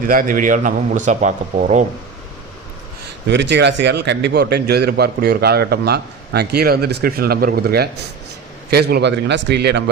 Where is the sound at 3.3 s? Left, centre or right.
Right.